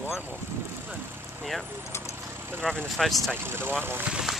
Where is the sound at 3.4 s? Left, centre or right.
Right.